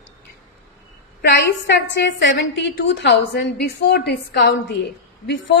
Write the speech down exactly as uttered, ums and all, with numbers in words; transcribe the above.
Price থাকছে seventy two thousand before discount দিয়ে, before.